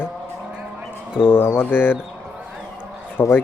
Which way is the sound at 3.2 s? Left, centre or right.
Left.